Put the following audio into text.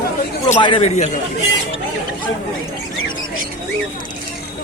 পুরো বাইরে বেরিয়ে আসে।